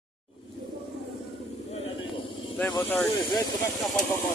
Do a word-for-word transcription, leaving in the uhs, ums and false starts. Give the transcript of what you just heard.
Bem, boa tarde. O evento, como é que tá fazendo?